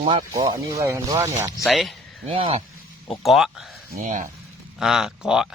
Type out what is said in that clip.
มาเกาะนี่ไว้หันตัวเนี่ย ใส่ เนี่ย โอ้เกาะ เนี่ย เกาะ